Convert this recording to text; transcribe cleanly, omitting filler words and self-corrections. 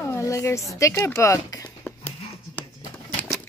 Oh, look at her sticker book.